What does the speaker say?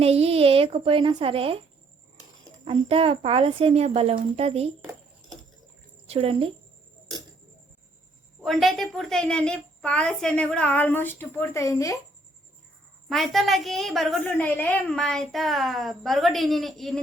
నెయ్యి వేయకపోయినా సరే అంతా పాలసేమియా భలే ఉంటుంది. చూడండి, వంట అయితే పూర్తయిందండి. పాలసేమియా కూడా ఆల్మోస్ట్ పూర్తయింది. మా అత్తలకి బరగొడ్లు ఉన్నాయిలే, మా అత్త బరగొడ్డు.